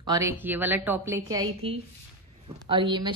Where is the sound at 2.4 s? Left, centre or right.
Centre.